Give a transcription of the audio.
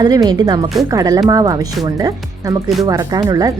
അതിനുവേണ്ടി നമുക്ക് കടലമാവ് ആവശ്യമുണ്ട്. നമുക്കിത് വറക്കാനുള്ള